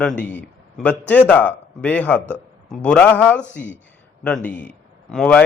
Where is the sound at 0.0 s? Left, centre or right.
Centre.